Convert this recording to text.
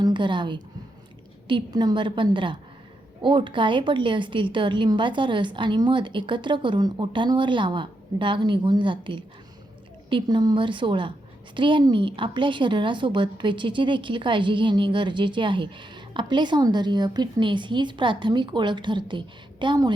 करावे. टीप नंबर 15. ओठ काळे पडले असतील तर लिंबाचा रस आणि मध एकत्र करून ओठांवर लावा, डाग निघून जातील. टीप नंबर 16. स्त्रियांनी आपल्या शरीरासोबत त्वचेची देखील काळजी घेणे गरजेचे आहे. आपले सौंदर्य, फिटनेस हीच प्राथमिक ओळख ठरते. त्यामुळे.